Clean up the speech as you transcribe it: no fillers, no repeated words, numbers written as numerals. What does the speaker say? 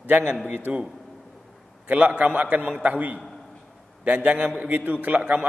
Jangan begitu. Kelak kamu akan mengetahui. Dan jangan begitu, kelak kamu